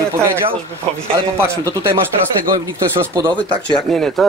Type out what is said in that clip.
Powiedział, ale popatrzmy, to tutaj masz teraz ten gołębnik, to jest rozpłodowy, tak czy jak? Nie, nie, to